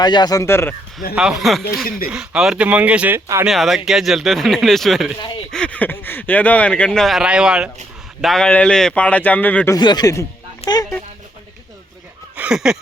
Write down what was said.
पाहिजे असेल तर हा वरती मंगेश आहे आणि हा कॅच झलतो ज्ञानेश्वर आहे. या दोघांकडनं रायवाळ डागाळलेले पाडाचे आंबे भेटून जाते.